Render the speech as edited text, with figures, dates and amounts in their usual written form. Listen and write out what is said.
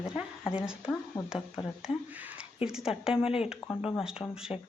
ಅದೇನೋ ಸ್ವಲ್ಪ ಉದ್ದಕ್ಕೆ ಬರುತ್ತೆ. ಈ ರೀತಿ ತಟ್ಟೆ ಮೇಲೆ ಇಟ್ಕೊಂಡು ಮಶ್ರೂಮ್ ಶೇಪ್.